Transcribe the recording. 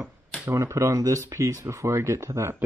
So I want to put on this piece before I get to that bit.